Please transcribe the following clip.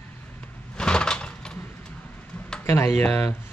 Cái này.